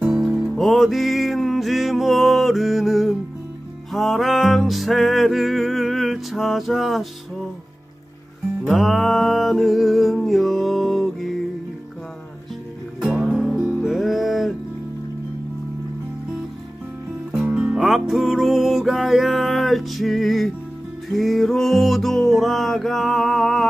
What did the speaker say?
어딘지 모르는 파랑새를 찾아서 나는 여기까지 왔네. 앞으로 가야 할지 뒤로 돌아가.